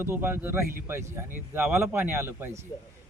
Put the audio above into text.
उभा राहिली पाहिजे आणि गावाला पाणी आलं पाहिजे.